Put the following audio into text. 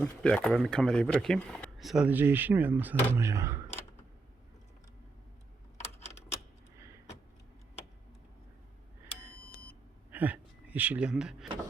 Bir dakika, ben bir kamerayı bırakayım. Sadece yeşil mi yanması lazım acaba? Heh, yeşil yandı.